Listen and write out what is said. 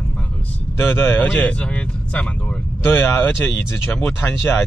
蛮合适的。对对，而且椅子还可以载蛮多人。对啊，而且椅子全部摊下来。